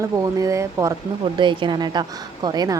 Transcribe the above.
പോകുന്നത് പുറത്തുനിന്ന് ഫുഡ് കഴിക്കാനാണ് കേട്ടോ. കുറേ.